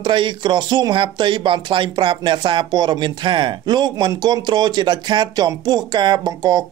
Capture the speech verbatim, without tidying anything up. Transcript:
ត្រីក្រសួងមហាផ្ទៃបានថ្លែងប្រាប់អ្នកសារព័ត៌មានថា លោកមិនគាំទ្រជាដាច់ខាតចំពោះការបង្ក